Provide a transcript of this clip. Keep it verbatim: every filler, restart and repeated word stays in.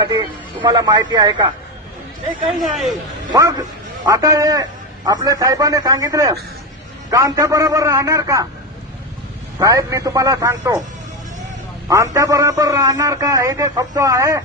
तुम्हाला माहिती आहे का? काही नाही. मग आता हे आपल्या साहेबांनी सांगितलं का आमच्या बरोबर राहणार का? साहेब, मी तुम्हाला सांगतो, आमच्या बरोबर राहणार का हे जे शब्द आहे.